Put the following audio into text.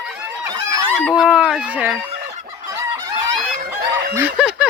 Боже.